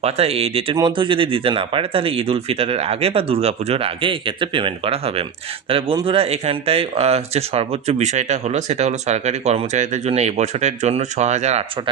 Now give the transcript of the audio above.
অর্থাৎ এই ডেটের মধ্যেও যদি দিতে না পারে, তাহলে ঈদ উল ফিতরের আগে বা দুর্গাপুজোর আগে এক্ষেত্রে পেমেন্ট করা হবে। তাহলে বন্ধুরা, এখানটায় যে সর্বোচ্চ বিষয়টা হলো, সেটা হলো সরকারি কর্মচারীদের জন্য এবছরের জন্য 6,800 টাকা।